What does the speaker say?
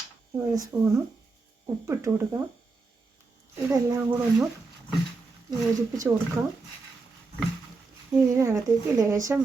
ഒരു സ്പൂണ് ഉപ്പിട്ട് കൊടുക്കാം. ഇതെല്ലാം കൂടെ ഒന്ന് യോജിപ്പിച്ച് കൊടുക്കാം. ഇനി ഇതിനകത്തേക്ക് ലേശം